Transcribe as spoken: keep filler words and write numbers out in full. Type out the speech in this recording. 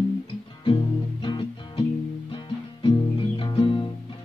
(no speech)